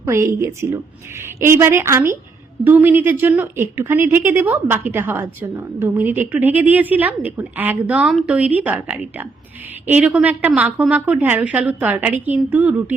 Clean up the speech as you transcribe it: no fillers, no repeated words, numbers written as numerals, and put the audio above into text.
হয়েই গেছিল। এইবারে আমি 2 মিনিটের জন্য একটুখানি ঢেকে দেব বাকিটা হওয়ার জন্য। 2 মিনিট একটু ঢেকে দিয়েছিলাম। দেখুন একদম তৈরি তরকারিটা। এইরকম একটা মাখো মাখো ঢ্যাঁড়স আলুর তরকারি কিন্তু রুটি।